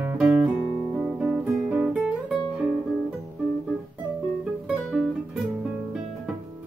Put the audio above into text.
(no speech)